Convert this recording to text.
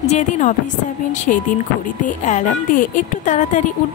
যেদিন অফিস যাবেন সেই দিন ঘড়িতে অ্যালার্ম দিয়ে একটু তাড়াতাড়ি।